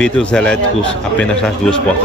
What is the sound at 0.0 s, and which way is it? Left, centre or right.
A man's voice, centre.